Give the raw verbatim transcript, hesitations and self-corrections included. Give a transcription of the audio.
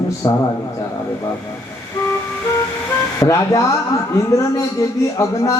સારા વિચાર આવે બાપ. રાજા ઇન્દ્રને જેથી અગ્ના.